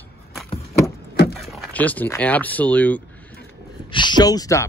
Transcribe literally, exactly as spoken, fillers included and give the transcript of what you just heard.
Just an absolute showstopper.